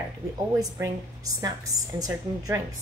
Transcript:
We always bring snacks and certain drinks.